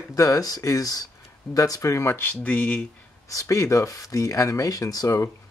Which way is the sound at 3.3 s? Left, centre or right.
Left.